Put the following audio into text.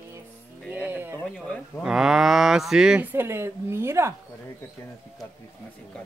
Es el Toño, ¿eh? Ah, sí. Y se le mira. Parece que tiene cicatriz.